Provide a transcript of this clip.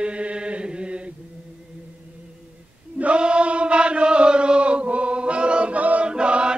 Ndumva n'urukundo.